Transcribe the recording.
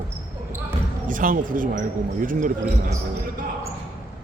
이상한 거 부르지 말고 막 요즘 노래 부르지 말고.